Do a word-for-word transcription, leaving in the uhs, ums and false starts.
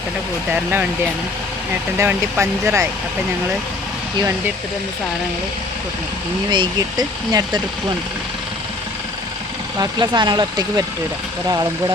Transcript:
ഏട്ടന്റെ കൂട്ടുകാരന്റെ വണ്ടിയാണ്. ഏട്ടന്റെ വണ്ടി പഞ്ചറായി. അപ്പം ഞങ്ങൾ ഈ വണ്ടി എടുത്തിട്ട് വന്ന സാധനങ്ങൾ കൊടുക്കുന്നു. ഇനി വൈകിട്ട് ഇനി അടുത്ത ട്രിപ്പ് കൊണ്ടുവരും. ബാക്കിയുള്ള സാധനങ്ങൾ ഒറ്റയ്ക്ക് പറ്റൂല, ഒരാളും കൂടെ.